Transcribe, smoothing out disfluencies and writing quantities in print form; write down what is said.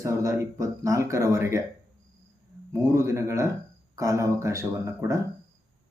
2024ರವರೆಗೆ 3 ದಿನಗಳ ಕಾಲಾವಕಾಶವನ್ನು ಕೂಡ.